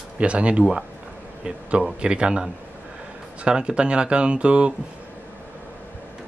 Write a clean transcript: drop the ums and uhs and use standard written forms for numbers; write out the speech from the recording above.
Biasanya dua, gitu, kiri kanan. Sekarang kita nyalakan untuk.